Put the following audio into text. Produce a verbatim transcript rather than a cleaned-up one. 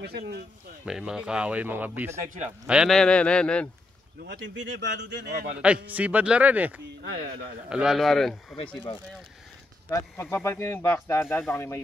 May mga kaaway, mga bees. Dive sila. Ayan, ayan, ayan, ayan, ayan. Nung ating binibalo din eh. Ay, sibad la rin eh. Ay, alo, alo. Alo-alo rin. Okay, sibaw. At pagbabalik niyo yung box, dahan-dahan, baka may may.